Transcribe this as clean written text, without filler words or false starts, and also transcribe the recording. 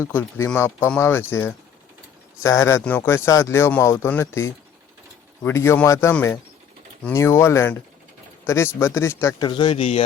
બિલકુલ ફ્રીમાં આપવામાં આવે છે. જાહેરાતનો કોઈ ચાર્જ લેવામાં આવતો નથી. વિડીયોમાં તમે new Holland 3032 tractor જોઈ રહ્યા.